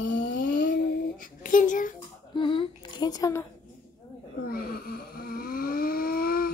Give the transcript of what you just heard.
괜찮아? 응, 괜찮아. 와.